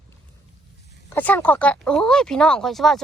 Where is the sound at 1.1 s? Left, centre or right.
Centre.